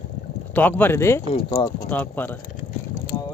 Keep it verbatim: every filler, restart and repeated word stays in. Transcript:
తోకపార ఇది? తోకపార.